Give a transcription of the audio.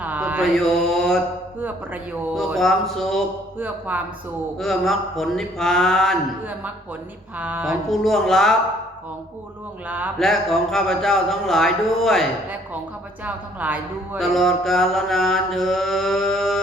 เพื่อประโยชน์ เพื่อประโย เพื่อ ชน์ ความสุข เพื่อความสุข เพื่อมรรคผลนิพพาน เพื่อมรรคผลนิพพาน ของผู้ล่วงลับ ของผู้ล่วงลับ และของข้าพเจ้าทั้งหลายด้วย และของข้าพเจ้าทั้งหลายด้วย ตลอดกาลนานเทอ